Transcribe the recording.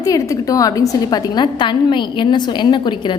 எடுத்துக்கிட்டோம் அப்படின்னு சொல்லி பார்த்தீங்கன்னா தன்மை என்ன குறிக்கிறது?